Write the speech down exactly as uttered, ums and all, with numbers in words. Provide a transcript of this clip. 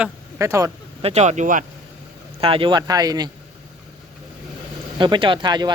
ไปถอดไปจอดอยู่วัด ถ่ายอยู่วัดไผ่นี่ เออไปจอดถ่ายอยู่วัด